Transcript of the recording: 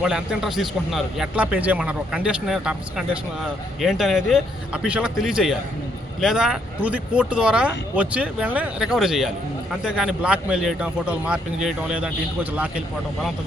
వాళ్ళు ఎంత ఇంట్రెస్ట్ తీసుకుంటున్నారు, ఎట్లా పే చేయమన్నారు, condition, terms condition ఏంటనేది అఫీషియల్గా తెలియజేయాలి. లేదా through the court ద్వారా వచ్చి వీళ్ళని రికవరీ చేయాలి. అంతేగాని బ్లాక్ మెయిల్ చేయడం, ఫోటోలు మార్పింగ్ చేయడం, లేదంటే ఇంటికి వచ్చి లాక్ వెళ్ళిపోవడం, బలవంతం.